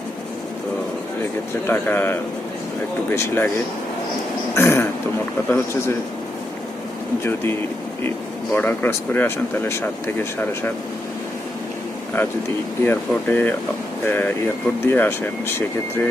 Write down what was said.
তো এক্ষেত্রে টাকা একটু বেশি লাগে। তো মোট কথা হচ্ছে যে যদি বর্ডার ক্রস করে আসেন তাহলে 7 থেকে 7.5, আর যদি এয়ারপোর্ট দিয়ে আসেন সেক্ষেত্রে।